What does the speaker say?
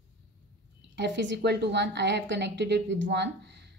F is equal to 1. I have connected it with 1.